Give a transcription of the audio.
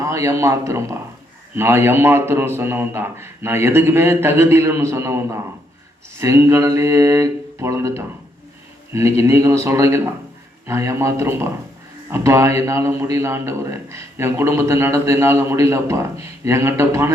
நான் ஏமாத்துறேன்பா, நான் ஏமாத்துறோம் சொன்னவன் தான், நான் எதுக்குமே தகுதி இல்லைன்னு சொன்னவன் தான் செங்கடலே பொழந்துட்டான். இன்னைக்கு நீங்களும் சொல்கிறீங்களா, நான் ஏமாத்துறேன்பா அப்பா, என்னால் முடியல ஆண்டவரே, என் குடும்பத்தை நடத்த என்னால் முடியலப்பா, என்கிட்ட பணம்.